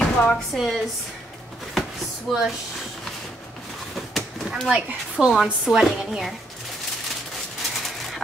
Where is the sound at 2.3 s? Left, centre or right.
Centre.